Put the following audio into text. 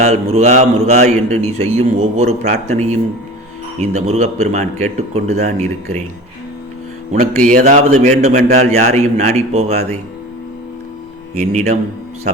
முருகா முருகா என்று நீ செய்யும் ஒவ்வொரு பிரார்த்தனையும் இந்த முருகப்பெருமான் கேட்டுக்கொண்டுதான் இருக்கிறேன். உனக்கு ஏதாவது வேண்டுமென்றால் யாரையும் நாடி போகாதே. என்னிடம்.